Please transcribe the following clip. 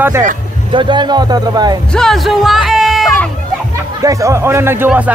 Ate, jojoain mo ako, trotropahin. Jojowain! Guys, unang nagjowa sa